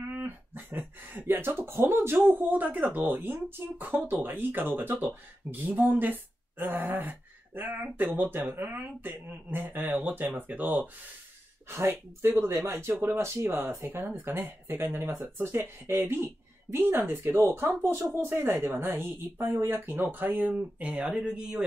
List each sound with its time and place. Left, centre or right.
0.0 s speech: right
11.7 s a woman's voice: right; by 21.6 s centre